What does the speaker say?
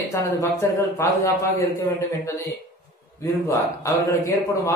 தனது பக்தர்கள் பாதுகாப்பாக இருக்க வேண்டும் என்பதை விரும்புவார். அவர்களுக்கு ஏற்படும்.